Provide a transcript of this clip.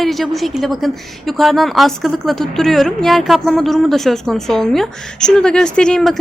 Ayrıca bu şekilde bakın yukarıdan askılıkla tutturuyorum. Yer kaplama durumu da söz konusu olmuyor. Şunu da göstereyim bakın.